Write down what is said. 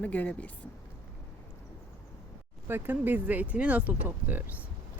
Görebilsin. Bakın biz zeytini nasıl topluyoruz.